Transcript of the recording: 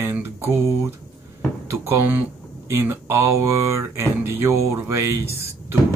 And good to come in our and your ways too.